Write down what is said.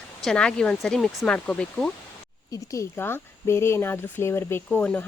ಚೆನ್ನಾಗಿ ಒಂದ್ಸರಿ ಮಿಕ್ಸ್ ಮಾಡ್ಕೋಬೇಕು. ಇದಕ್ಕೆ ಈಗ ಬೇರೆ ಏನಾದರೂ ಫ್ಲೇವರ್ ಬೇಕು ಅನ್ನೋ.